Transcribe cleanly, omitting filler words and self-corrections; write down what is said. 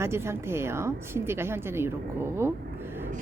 가진 상태예요. 신디가 현재는 이렇고.